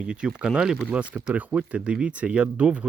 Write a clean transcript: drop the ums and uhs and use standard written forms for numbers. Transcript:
YouTube каналі. Будь ласка, переходьте, дивіться. Я довго.